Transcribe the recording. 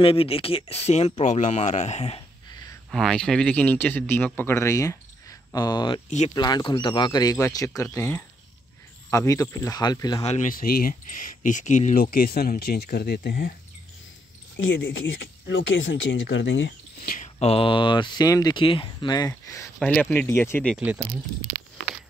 में भी देखिए सेम प्रॉब्लम आ रहा है। हाँ, इसमें भी देखिए नीचे से दीमक पकड़ रही है। और ये प्लांट को हम दबा कर एक बार चेक करते हैं। अभी तो फ़िलहाल में सही है। इसकी लोकेशन हम चेंज कर देते हैं। ये देखिए इसकी लोकेशन चेंज कर देंगे। और सेम देखिए, मैं पहले अपने DHA देख लेता हूँ।